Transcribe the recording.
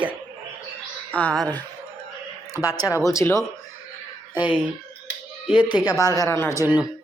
আর বাচ্চারা বলছিল এই ইয়ের থেকে বার্গার আনার জন্য।